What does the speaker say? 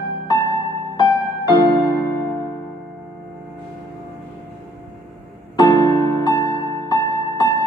(no speech)